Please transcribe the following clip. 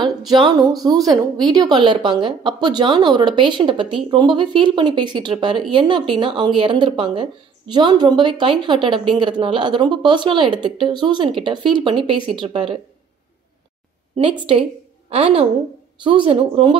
ஜானும் சூசனும் video காலில் இருப்பாங்க. அப்போ ஜான் அவரோட பேஷண்ட்டை பற்றி ரொம்பவே ஃபீல் பண்ணி பேசிகிட்டு இருப்பாரு. என்ன அப்படின்னா அவங்க இறந்துருப்பாங்க. ஜான் ரொம்பவே கைண்ட் ஹார்ட்டட் அப்படிங்கிறதுனால அதை ரொம்ப பர்சனலாக எடுத்துக்கிட்டு சூசன் கிட்ட ஃபீல் பண்ணி பேசிகிட்டு இருப்பாரு. நெக்ஸ்ட் டே ஆனாவும் சூசனும் ரொம்ப